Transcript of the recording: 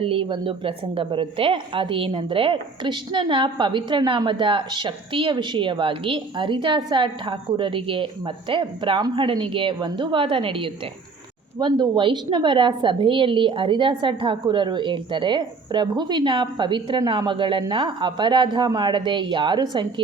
ಅಲ್ಲಿ ಒಂದು ಪ್ರಸಂಗ ಬರುತ್ತೆ. ಅದೇನೆಂದರೆ, ಕೃಷ್ಣನ ಪವಿತ್ರ ನಾಮದ ಶಕ್ತಿಯ ವಿಷಯವಾಗಿ ಹರಿದಾಸ ಠಾಕೂರರಿಗೆ ಮತ್ತು ಬ್ರಾಹ್ಮಣನಿಗೆ ಒಂದು ವಾದ ನಡೆಯುತ್ತೆ. ಒಂದು ವೈಷ್ಣವರ ಸಭೆಯಲ್ಲಿ ಹರಿದಾಸ ಠಾಕೂರರು ಹೇಳ್ತಾರೆ, ಪ್ರಭುವಿನ ಪವಿತ್ರ ನಾಮಗಳನ್ನು ಅಪರಾಧ ಮಾಡದೆ ಯಾರು.